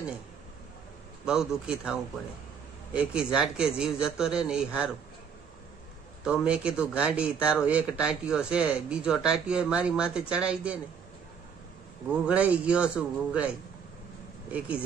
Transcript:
ને બહુ દુઃખી થવું પડે. એકી ઝાટકે જીવ જતો રહે ને એ સારું. તો મેં કીધું, ગાંડી, તારો એક ટાંટિયો છે, બીજો ટાંટિયો મારી માથે ચડાવી દે ને. ગુંગળાઈ ગયો છું, ગુંગળાઈ. એકી.